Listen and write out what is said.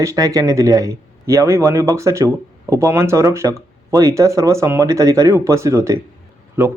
नाईक यांनी दिली आहे. यावेळी वन विभाग सचिव, उपवन संरक्षक व इतर सर्व संबंधित अधिकारी उपस्थित होते. लोक.